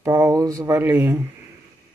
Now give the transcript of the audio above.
Pausvali.